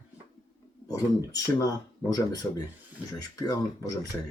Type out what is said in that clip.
Porządnie trzyma. Możemy sobie wziąć pion, możemy sobie.